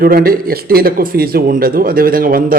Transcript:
చూడండి, ఎస్టీలకు ఫీజు ఉండదు. అదేవిధంగా 100